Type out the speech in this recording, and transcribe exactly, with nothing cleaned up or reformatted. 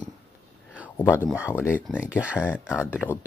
وبعد محاولات ناجحة أعد العدة.